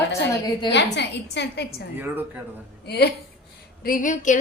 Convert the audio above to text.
ಚೆನ್ನಾಗೈತೆ. ಇದು ಚೆನ್ನಾಗೈತೆ, ಇದು ಚೆನ್ನಾಗಿದೆ. ಎರಡು ಕೆಟ್ಟದಾಗೈತೆ. ರಿವ್ಯೂ.